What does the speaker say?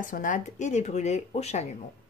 Cassonade et les brûler au chalumeau.